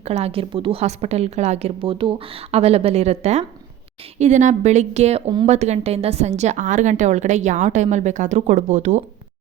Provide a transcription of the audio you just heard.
ಗಳಾಗಿರ್ಬೋದು, ಹಾಸ್ಪಿಟಲ್ಗಳಾಗಿರ್ಬೋದು available ಇರುತ್ತೆ. ಇದನ್ನು ಬೆಳಿಗ್ಗೆ 9 ಗಂಟೆಯಿಂದ ಸಂಜೆ 6 ಗಂಟೆ ಒಳಗಡೆ ಯಾವ ಟೈಮಲ್ಲಿ ಬೇಕಾದರೂ ಕೊಡ್ಬೋದು.